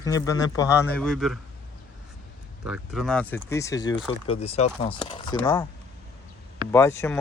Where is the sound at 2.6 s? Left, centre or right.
Centre.